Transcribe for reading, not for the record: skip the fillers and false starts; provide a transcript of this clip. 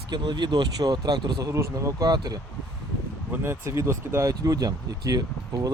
Скинули відео, що трактор загружений в евакуаторі. Вони це відео скидають людям, які повели.